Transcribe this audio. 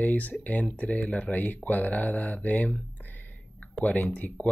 Entre la raíz cuadrada de 44.